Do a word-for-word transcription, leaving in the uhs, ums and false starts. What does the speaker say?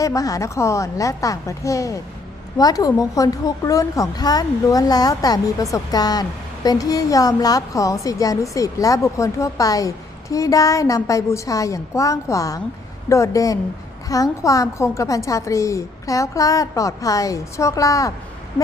พมหานครและต่างประเทศ วัตถุมงคลทุกรุ่นของท่านล้วนแล้วแต่มีประสบการณ์ เป็นที่ยอมรับของศิษยานุศิษย์และบุคคลทั่วไป ที่ได้นำไปบูชาอย่างกว้างขวาง โดดเด่น ทั้งความคงกระพันชาตรี แคล้วคลาดปลอดภัย โชคลาภ